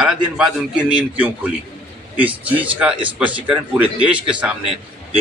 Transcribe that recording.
दिन बाद उनकी नींद क्यों खुली, इस चीज का स्पष्टीकरण पूरे देश के सामने।